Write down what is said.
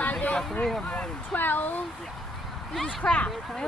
They definitely have more than 12. This is crap. Can we